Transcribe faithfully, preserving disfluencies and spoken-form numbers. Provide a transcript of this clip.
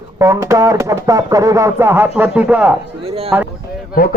ओंकार जगताप कडेगावचा हात वरती कर. आणि हो.